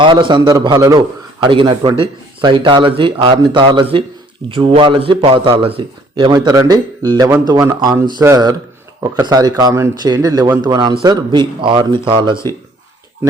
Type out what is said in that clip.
చాలా సందర్భాలలో అడిగినటువంటి cytology, ornithology, zoology, pathology. ఏమవుతారండి? 11th one answer ఒక్కసారి కామెంట్ చేయండి. 11th one answer B, ornithology.